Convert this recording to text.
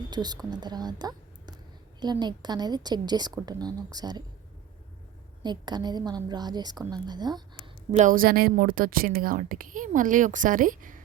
చూసుకున్న తర్వాత ఇలా నెక్ అనేది చెక్ చేసుకుంటున్నాను ఒకసారి. నెక్ అనేది మనం డ్రా చేసుకున్నాం కదా, బ్లౌజ్ అనేది ముడతొచ్చింది కాబట్టి మళ్ళీ ఒకసారి.